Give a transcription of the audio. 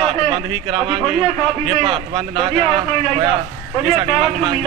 بھارت بند ہی کراواں گے۔ جے بھارت بند نہ کراؤنا ہویا، جے ساڈی منگ۔